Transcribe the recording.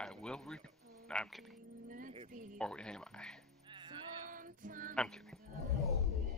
I will I'm kidding. Or am I? I'm kidding.